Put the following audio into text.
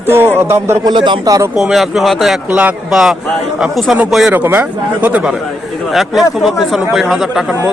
তো দাম দর করলে দামটা আরো কমে আসবে, হয়তো 1 লাখ বা 95 এরকম, হ্যাঁ, হতে পারে। 1 লক্ষ বা 95,000 টাকার মধ্যে।